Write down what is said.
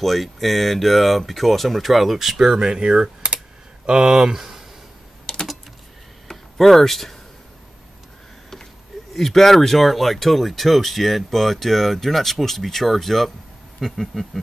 Plate, and because I'm going to try a little experiment here. First, these batteries aren't like totally toast yet, but they're not supposed to be charged up.